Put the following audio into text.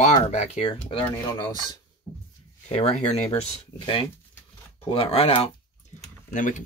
Wire back here with our needle nose. Okay, right here, neighbors. Okay, pull that right out, and then we can